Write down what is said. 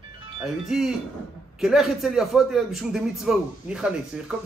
Elle lui dit, c'est-à-dire comme